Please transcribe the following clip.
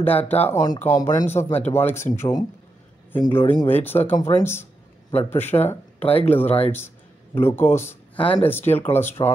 Data on components of metabolic syndrome, including waist circumference, blood pressure, triglycerides, glucose, and HDL cholesterol.